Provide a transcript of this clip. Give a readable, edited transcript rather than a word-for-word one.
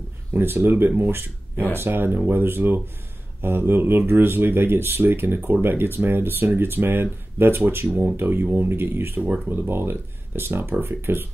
When it's a little bit moist outside and the weather's a little drizzly, they get slick and the quarterback gets mad, the center gets mad. That's what you want, though. You want them to get used to working with a ball that's not perfect, because